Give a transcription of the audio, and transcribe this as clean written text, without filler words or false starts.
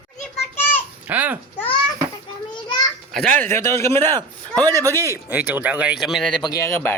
Di pakai. Ha? Dos, sa kamera. Asa, tahu kamera. Apa dia bagi? Eh, tahu tahu kali kamera dia pagi aga ba?